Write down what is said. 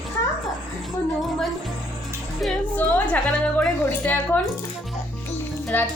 Hanuman. So ঝাঁকানাকা করে ঘড়িতে এখন রাত।